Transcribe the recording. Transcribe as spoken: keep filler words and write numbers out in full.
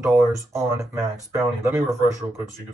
dollars on Max Bounty. Let me refresh real quick so you can